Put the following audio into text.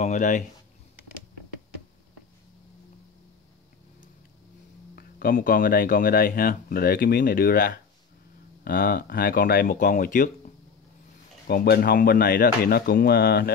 Con ở đây có một con ở đây, con ở đây ha, để cái miếng này đưa ra. Đó, hai con đây, một con ngoài trước. Còn bên hông bên này đó thì nó cũng.